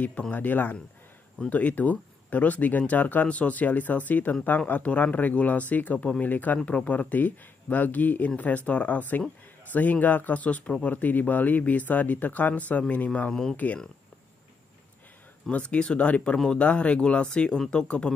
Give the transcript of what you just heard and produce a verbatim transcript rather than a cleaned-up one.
Pengadilan. Untuk itu, terus digencarkan sosialisasi tentang aturan regulasi kepemilikan properti bagi investor asing sehingga kasus properti di Bali bisa ditekan seminimal mungkin. Meski sudah dipermudah regulasi untuk kepemilikan